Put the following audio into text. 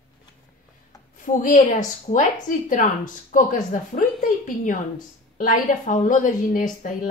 Fogueres, coets i trons, coques de fruita i pinyons. L'aire fa olor de ginesta i